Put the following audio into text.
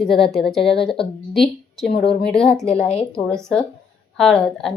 शिजत जाते. त्याच्यात अगदी चिमूटभर मीठ घातलेलं आहे, थोडंसं हळद आणि.